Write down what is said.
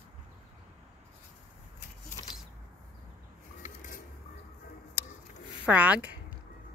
Frog.